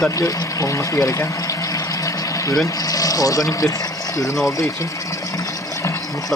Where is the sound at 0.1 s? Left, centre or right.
Left.